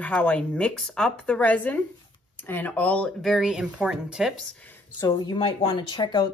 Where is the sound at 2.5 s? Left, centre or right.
Left.